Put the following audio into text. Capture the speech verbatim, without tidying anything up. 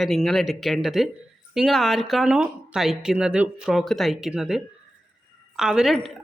നിങ്ങൾ എടുക്കേണ്ടത്. നിങ്ങൾ ആർക്കാണോ തയ്ക്കുന്നത്, ഫ്രോക്ക് തയ്ക്കുന്നത്, അവരെ.